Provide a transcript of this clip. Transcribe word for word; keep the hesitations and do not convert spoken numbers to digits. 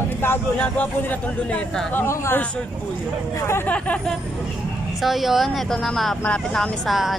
Ginagawa po nila itong Luneta. Yung full shirt po yun. So yun, ito na, malapit na kami sa